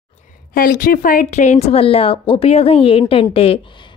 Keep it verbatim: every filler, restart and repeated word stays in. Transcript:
Electrified trains వల్ల ఉపయోగం ఏంటంటే.